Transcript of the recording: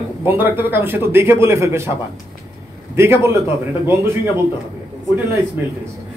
বন্ধ রাখতে হবে, কারণ সে তো দেখে বলে ফেলবে সাবান, দেখে বললে তো হবে না, এটা গন্ধ শুঁকে বলতে হবে, ওইটা না স্মেল টেস্ট।